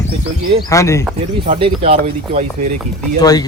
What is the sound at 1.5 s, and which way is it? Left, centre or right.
Speech, right.